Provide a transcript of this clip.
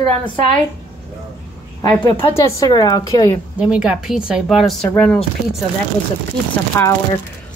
On the side? I put that cigarette, I'll kill you. Then we got pizza. I bought a Serrano's pizza. That was the pizza parlor.